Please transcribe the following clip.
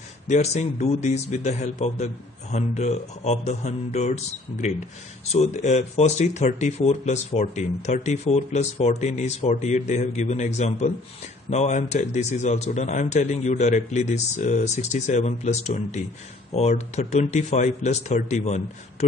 They are saying do these with the help of the hundreds grid. So first is 34 plus 14. 34 plus 14 is 48. They have given example. Now this is also done. I am telling you directly this 67 plus 20 or 25 plus 31.